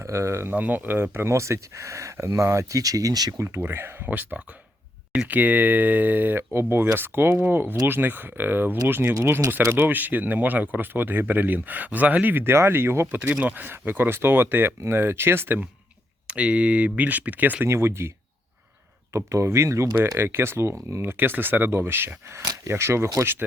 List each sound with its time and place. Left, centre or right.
0.0 s speech: right
0.5 s speech: right
3.4 s speech: right
13.1 s speech: centre
16.2 s speech: centre
17.7 s speech: right
19.1 s speech: right